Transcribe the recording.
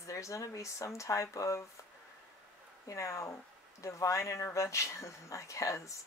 There's going to be some type of, you know, divine intervention, I guess.